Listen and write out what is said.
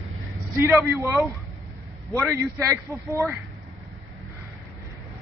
CWO, what are you thankful for?